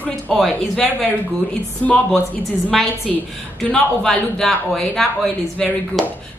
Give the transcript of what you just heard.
Oil is very, very good. It's small, but it is mighty. Do not overlook that oil. That oil is very good.